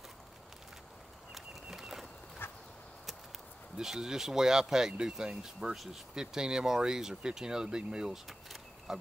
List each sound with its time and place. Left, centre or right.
1.3 s bird: centre
2.4 s a sound: left
3.7 s speech: centre
8.3 s power windows: centre